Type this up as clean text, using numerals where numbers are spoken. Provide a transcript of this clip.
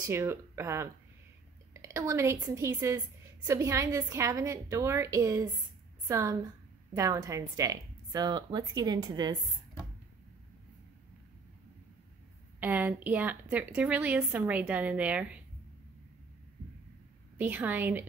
To eliminate some pieces. So behind this cabinet door is some Valentine's Day. So let's get into this. And yeah, there really is some Rae Dunn in there. Behind